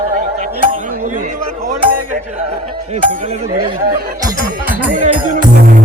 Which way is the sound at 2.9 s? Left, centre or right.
Right.